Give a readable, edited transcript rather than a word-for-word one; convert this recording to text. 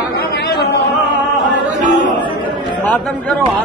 मातम करो।